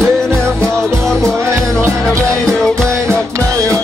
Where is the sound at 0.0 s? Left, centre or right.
Centre.